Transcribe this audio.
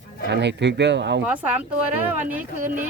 หันให้ถึกเด้อเอา ขอสามตัวเด้อวันนี้คืนนี้